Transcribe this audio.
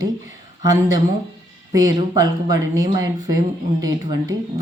అందము, పేరు, పలుకుబడి, name and fame ఉండేటువంటి.